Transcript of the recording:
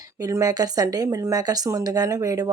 Mill makers అండి. Mill makers ముందుగానే వేడి.